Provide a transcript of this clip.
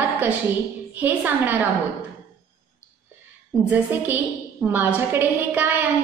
कशी हे सांगणार आहोत. जसे की माझ्याकडे हे काय आहे?